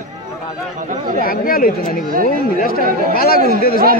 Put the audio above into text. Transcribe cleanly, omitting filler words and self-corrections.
আগে লইতো না নি, ও মিজাজটা বালা গুণ দিয়ে।